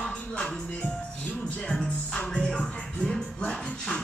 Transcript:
Be loving it. You jam, it's a summer hit. Dip like a tree.